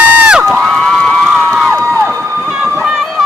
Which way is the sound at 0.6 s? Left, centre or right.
Centre.